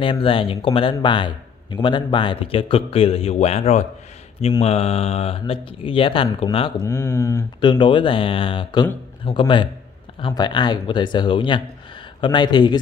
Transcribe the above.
Em là những con máy đánh bài, những con máy đánh bài thì chơi cực kỳ là hiệu quả rồi, nhưng mà nó giá thành của nó cũng tương đối là cứng, không có mềm, không phải ai cũng có thể sở hữu nha. Hôm nay thì cái